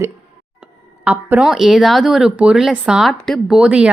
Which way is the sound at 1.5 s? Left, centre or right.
Centre.